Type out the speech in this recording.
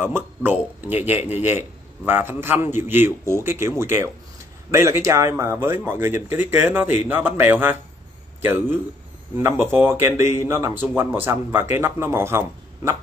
Ở mức độ nhẹ nhẹ nhẹ nhẹ và thanh thanh dịu dịu của cái kiểu mùi kẹo. Đây là cái chai mà với mọi người nhìn cái thiết kế nó thì nó bánh bèo ha. Chữ Number 4 Candy nó nằm xung quanh màu xanh và cái nắp nó màu hồng. Nắp.